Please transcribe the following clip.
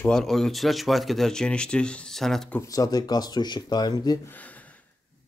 Var. O ölçülər kifayət qədər genişdir. Sənəd kupçadır, qaz, su, işıq daimidir.